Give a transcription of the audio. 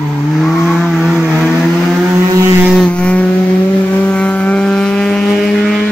(no speech)